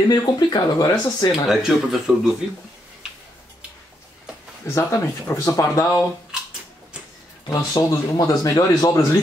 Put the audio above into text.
É meio complicado. Agora essa cena. Aí tinha o professor Ludovico. Exatamente. O professor Pardal lançou uma das melhores obras.